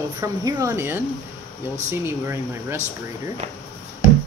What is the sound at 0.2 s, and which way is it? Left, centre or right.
Speech, centre.